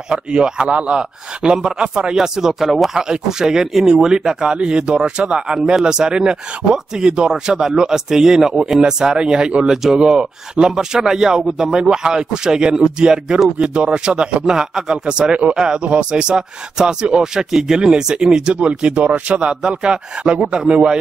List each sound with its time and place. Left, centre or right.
0.1 s a man's voice: right
18.5 s a man's voice: right